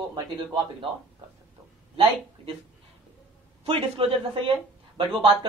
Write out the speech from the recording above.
Material को आप ignore कर सकते हो। Like full disclosure जैसा ही है, बट वो बात।